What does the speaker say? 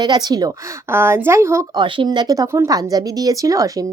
গেছিলো। যাই হোক, অসীমদাকে তখন পাঞ্জাবি দিয়েছিল। অসীম।